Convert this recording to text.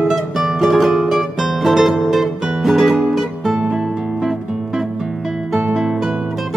(no speech)